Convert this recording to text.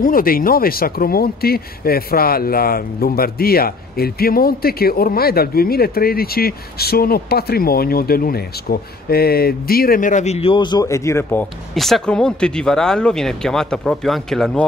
Uno dei 9 sacromonti fra la Lombardia e il Piemonte che ormai dal 2013 sono patrimonio dell'UNESCO. Dire meraviglioso è dire poco. Il Sacromonte di Varallo viene chiamata proprio anche la